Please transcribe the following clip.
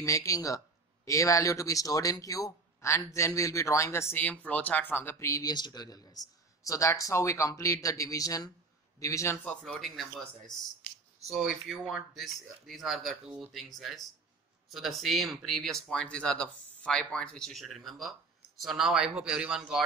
Making a value to be stored in Q, and then we'll be drawing the same flowchart from the previous tutorial, guys. So that's how we complete the division for floating numbers, guys. So if you want this, these are the two things, guys. So the same previous points, these are the 5 points which you should remember. So now I hope everyone got.